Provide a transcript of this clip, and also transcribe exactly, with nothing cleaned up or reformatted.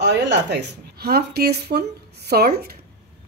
Oil आता है इसमें। Half teaspoon salt.